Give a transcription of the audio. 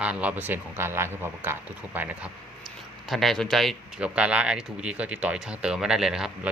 100%ของการล้างเครื่องปรับอากาศทั่วๆไปนะครับ ท่านใดสนใจเกี่ยวกับการล้างแอร์ที่ถูกวิธีก็ติดต่อที่ช่างเติมมาได้เลยนะครับเรา